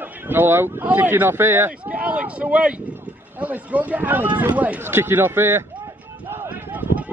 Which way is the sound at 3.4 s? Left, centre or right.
Right.